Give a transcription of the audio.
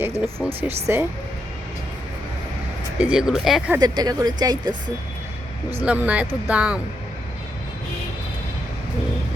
একজনে ফুল ছিঁড়ছে। এই যেগুলো 1000 টাকা করে চাইতেছে, বুঝলাম না এত দাম।